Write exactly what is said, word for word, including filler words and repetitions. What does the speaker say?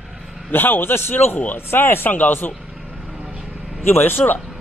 然后我再熄了火，再上高速，就没事了。